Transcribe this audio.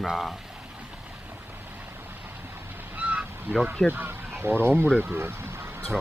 이렇게 더러운 물에도.